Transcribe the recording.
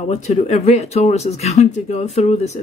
What to do. Every Taurus is going to go through this.